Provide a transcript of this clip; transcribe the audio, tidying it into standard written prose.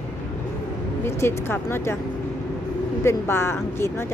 British Club เนาะจ้ะ มันเป็นบาร์อังกฤษเนาะจ้ะ